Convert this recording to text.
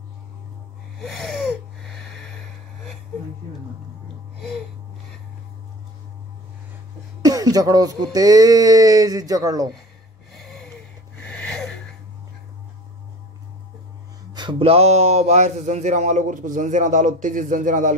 जकड़ो उसको, तेज जकड़ लो। बुलाओ बाहर से जंजीरा मालो, उसको जंजीरा डालो, तेजी जंजीरा डाल।